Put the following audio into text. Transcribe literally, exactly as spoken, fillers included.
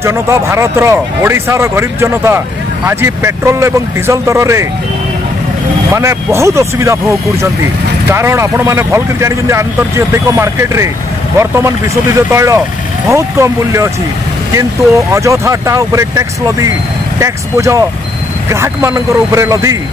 ଜନତା, ଭାରତର, ଓଡ଼ିଶାର ଗରିବ ଜନତା ଆଜି ପେଟ୍ରୋଲ ଏବଂ ଡିଜେଲ ଦରରେ ମାନେ ବହୁତ ଅସୁବିଧା ଭୋଗ କରୁଛନ୍ତି। କାରଣ ଆପଣମାନେ ଭଲ କରି ଜାଣିଛନ୍ତି, ଆନ୍ତର୍ଜାତିକ ମାର୍କେଟରେ ବର୍ତ୍ତମାନ ବିଶୋଧିତ ତୈଳ ବହୁତ କମ୍ ମୂଲ୍ୟ ଅଛି, କିନ୍ତୁ ଅଯଥା ତା ଉପରେ ଟ୍ୟାକ୍ସ ଲଦି, ଟ୍ୟାକ୍ସ ବୋଝ ଗ୍ରାହକମାନଙ୍କର ଉପରେ ଲଦି।